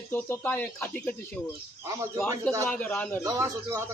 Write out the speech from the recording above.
तो तो काय आहे, खाटीकच आहे शेवट. आम्हाला तो आमच्याच मागे राहणार आहे. जेव्हा असो तेव्हा आता.